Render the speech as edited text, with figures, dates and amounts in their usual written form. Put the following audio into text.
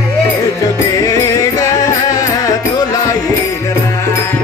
येशू घे ग तुला येईल.